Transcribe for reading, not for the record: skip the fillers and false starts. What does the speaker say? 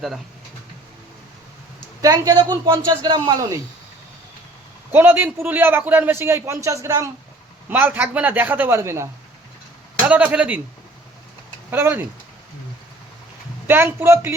দাদা। ট্যাঙ্কে দেখুন 50 গ্রাম মালও নেই। কোনোদিন পুরুলিয়া বাঁকুড়ার মেশিনে এই 50 গ্রাম মাল থাকবে না, দেখাতে পারবে না। দাদা ওটা ফেলে দিন, ফেলে দিন। ট্যাঙ্ক পুরো ক্লিয়ার।